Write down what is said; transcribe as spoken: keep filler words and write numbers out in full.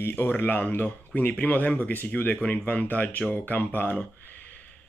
Orlando. Quindi primo tempo che si chiude con il vantaggio campano.